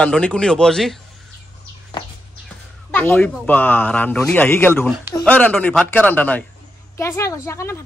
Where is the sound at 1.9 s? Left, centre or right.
Centre.